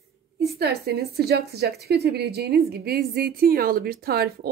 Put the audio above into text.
İsterseniz sıcak sıcak tüketebileceğiniz gibi zeytinyağlı bir tarif.